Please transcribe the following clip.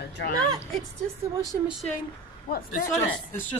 Drying. No, it's just a washing machine. What's that? It's just.